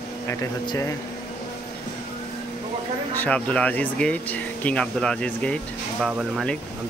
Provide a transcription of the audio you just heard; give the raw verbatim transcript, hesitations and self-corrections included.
এটা হচ্ছে Shah Abdul Aziz gate, King Abdul Aziz gate, Bab Al Malik.